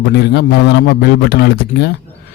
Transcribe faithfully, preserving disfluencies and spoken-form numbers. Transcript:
பண்ணிடுங்க. மறந்துடாமல் bell button அழுத்திக்கங்க.